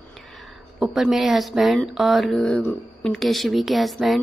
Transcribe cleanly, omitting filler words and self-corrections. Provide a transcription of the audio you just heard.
ऊपर मेरे हस्बैंड और इनके शिवी के हस्बैंड।